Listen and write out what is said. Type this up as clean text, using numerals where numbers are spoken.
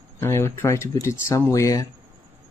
I will try to put it somewhere.